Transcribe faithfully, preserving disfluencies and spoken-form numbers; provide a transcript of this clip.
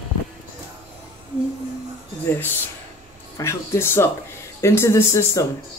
This. If I hook this up into the system.